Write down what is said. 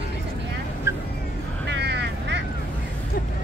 什么呀？妈妈。